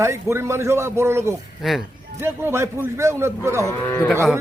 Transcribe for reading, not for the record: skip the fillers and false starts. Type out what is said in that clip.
ভাই গরিব মানুষ হোক বা বড় লোক হোক, হ্যাঁ, যে কোনো ভাই পুষবে, উনার 2 টাকা হবে। 2 টাকা হবে।